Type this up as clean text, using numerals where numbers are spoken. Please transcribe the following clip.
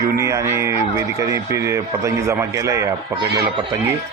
युनी आणि वेदिकाने पतंगी जमा केल्या, या पकडलेल्या पतंगी.